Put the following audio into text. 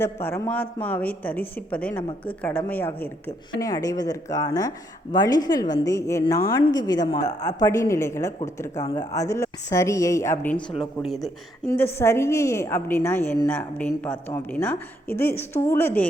பரமாத்மாவை தரிசிப்பதே நமக்கு கடமையாக இருக்குது. அடைவதற்கான வழிகள் 4 விதமான படிநிலைகளை கொடுத்துருக்காங்க. அதில் சரியை அப்படின்னு சொல்லக்கூடியது. இந்த சரியை அப்படின்னா என்ன அப்படின்னு பார்த்தோம் அப்படின்னா, இது ஸ்தூல தேக.